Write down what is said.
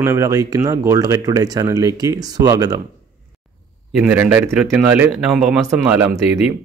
അറിയിക്കുന്ന gold rate today ചാനലിലേക്ക് സ്വാഗതം. ഇന്ന് 2024 നവംബർ മാസം 4-ാം തീയതി.